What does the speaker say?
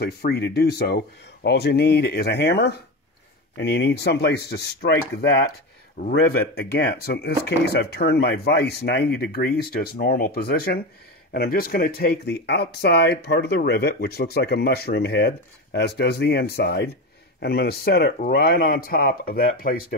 Free to do so. All you need is a hammer, and you need someplace to strike that rivet against. So in this case, I've turned my vise 90 degrees to its normal position, and I'm just going to take the outside part of the rivet, which looks like a mushroom head, as does the inside, and I'm going to set it right on top of that place to